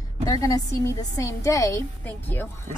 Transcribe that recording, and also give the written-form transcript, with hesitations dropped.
They're gonna see me the same day. Thank you.